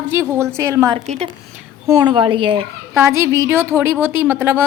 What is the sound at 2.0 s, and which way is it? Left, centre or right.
Speech, right.